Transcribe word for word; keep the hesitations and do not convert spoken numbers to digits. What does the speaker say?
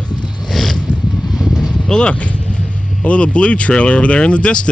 Oh look, a little blue trailer over there in the distance.